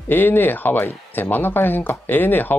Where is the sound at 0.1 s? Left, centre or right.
Left.